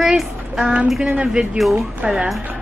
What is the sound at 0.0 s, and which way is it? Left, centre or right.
Child singing, centre.